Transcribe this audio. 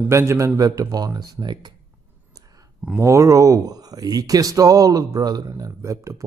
Benjamin wept upon his neck. Moreover, he kissed all his brethren and wept upon.